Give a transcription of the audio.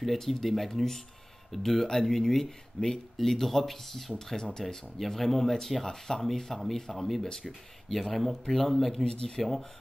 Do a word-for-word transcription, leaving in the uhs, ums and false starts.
Des Magnus de Anuenue, mais les drops ici sont très intéressants. Il y a vraiment matière à farmer, farmer, farmer, parce que il y a vraiment plein de Magnus différents.